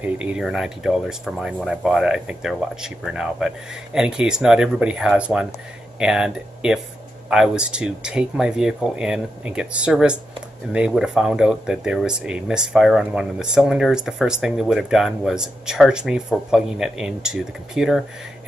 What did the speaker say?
Paid $80 or $90 for mine when I bought it. I think they're a lot cheaper now, but in any case, not everybody has one. And if I was to take my vehicle in and get serviced, and they would have found out that there was a misfire on one of the cylinders, the first thing they would have done was charge me for plugging it into the computer.